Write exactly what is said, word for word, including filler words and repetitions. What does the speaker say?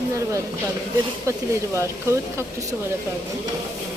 Var efendim. Bebek patileri var. Kağıt kaktüsü var efendim.